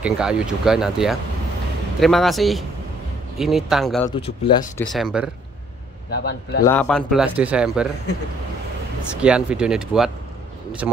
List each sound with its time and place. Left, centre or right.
0.0 s speech: centre
6.0 s a man's voice: left
6.6 s speech: centre
9.1 s speech: centre